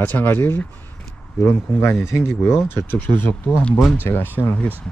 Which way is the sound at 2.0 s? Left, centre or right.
Left.